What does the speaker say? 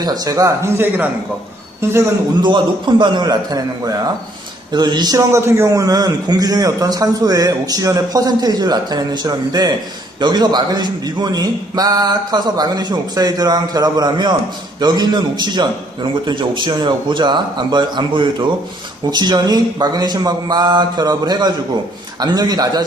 자체가 흰색이라는 거. 흰색은 온도가 높은 반응을 나타내는 거야. 그래서 이 실험 같은 경우는 공기 중에 어떤 산소의 옥시전의 퍼센테이지를 나타내는 실험인데, 여기서 마그네슘 리본이 막 타서 마그네슘 oxide랑 결합을 하면 여기 있는 옥시전, 이런 것도 이제 옥시전이라고 보자. 안 보여도 옥시전이 마그네슘하고 막 결합을 해가지고 압력이 낮아지면